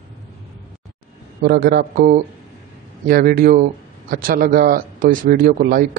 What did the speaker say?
और अगर आपको यह वीडियो अच्छा लगा तो इस वीडियो को लाइक।